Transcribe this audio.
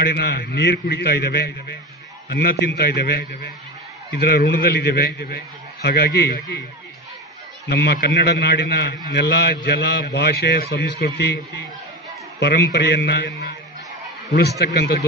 ನಾಡಿನ ನೀರು ಕುಡಿತಾ ಇದ್ದೇವೆ, ಅನ್ನ ತಿಂತಾ ಇದ್ದೇವೆ, ಇದರ ಋಣದಲ್ಲಿದ್ದೇವೆ. ಹಾಗಾಗಿ ನಮ್ಮ ಕನ್ನಡ ನಾಡಿನ ನೆಲ, ಜಲ, ಭಾಷೆ, ಸಂಸ್ಕೃತಿ, ಪರಂಪರೆಯನ್ನು ಉಳಿಸ್ತಕ್ಕಂಥದ್ದು.